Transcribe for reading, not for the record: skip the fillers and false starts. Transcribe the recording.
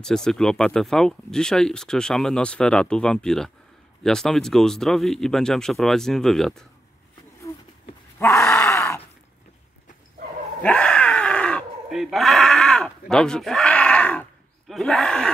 Z cyklu OPA TV. Dzisiaj wskrzeszamy Nosferatu, wampira. Jasnowidz go uzdrowi i będziemy przeprowadzić z nim wywiad. Dobrze.